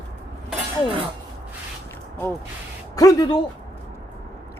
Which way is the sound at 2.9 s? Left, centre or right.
Centre.